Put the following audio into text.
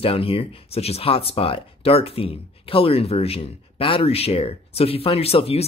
Down here, such as hotspot, dark theme, color inversion, battery share. So if you find yourself using